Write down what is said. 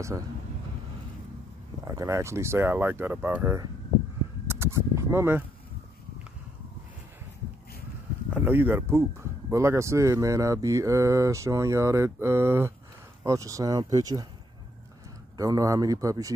I can actually say I like that about her. Come on, man. I know you got to poop. But like I said, man, I'll be showing y'all that ultrasound picture. Don't know how many puppies she